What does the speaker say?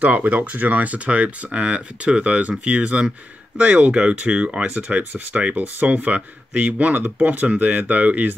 Start with oxygen isotopes, two of those, and fuse them. They all go to isotopes of stable sulfur. The one at the bottom there, though, is